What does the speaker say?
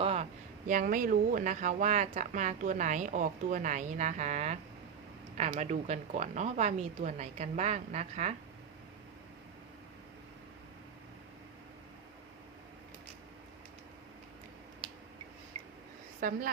ก็ยังไม่รู้นะคะว่าจะมาตัวไหนออกตัวไหนนะคะ มาดูกันก่อนเนาะว่ามีตัวไหนกันบ้างนะคะ สำหรับ